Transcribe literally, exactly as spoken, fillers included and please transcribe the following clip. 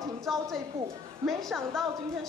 停招这一步，没想到今天。